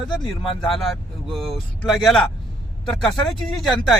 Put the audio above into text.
जर निर्माण झाला, सुटला गेला तर कसाऱ्याची जी जनता आहे.